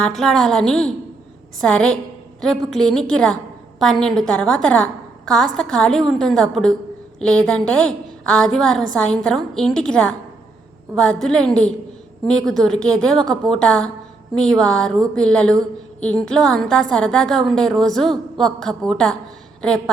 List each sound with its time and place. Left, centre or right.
0.0 s a woman's voice: centre